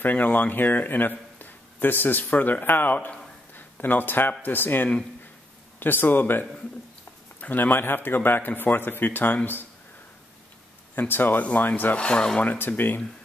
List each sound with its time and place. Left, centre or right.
0.0 s a man's voice: left
11.0 s a man's voice: left
12.0 s speech: centre
12.4 s a man's voice: left